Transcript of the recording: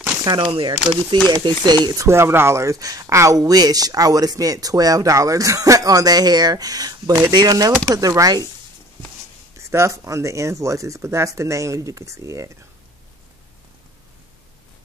It's not on there because you see it, they say $12. I wish I would have spent $12 on that hair, but they don't never put the right stuff on the invoices. But that's the name, as you can see it.